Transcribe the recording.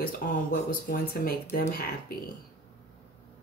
On what was going to make them happy.